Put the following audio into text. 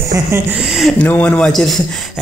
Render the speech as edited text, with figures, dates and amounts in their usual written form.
No one watches.